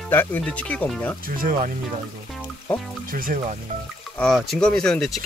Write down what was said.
근데 찍기가 없냐? 줄새우 아닙니다 이거. 어? 줄새우 아니에요. 아, 징거미새우인데 찍기.